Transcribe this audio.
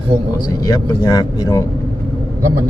เฮาสิเหยียบก็ยากพี่น้อง แล้วมัน